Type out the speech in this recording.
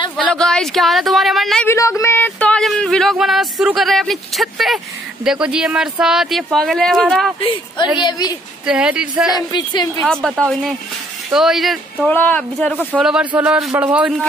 Hello guys, क्या हाल है तुम्हारे हमारे नए व्लॉग में। तो आज हम व्लॉग बनाना शुरू कर रहे हैं अपनी छत पे। देखो जी हमारे साथ ये पागल है हमारा, और ये भी आप बताओ इन्हें। तो इधर थोड़ा बेचारों को फॉलोवर बढ़वाओ इनके।